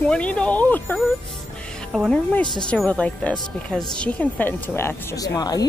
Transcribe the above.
$20. I wonder if my sister would like this because she can fit into an extra small.